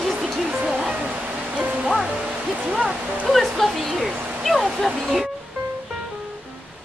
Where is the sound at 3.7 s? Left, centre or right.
Centre.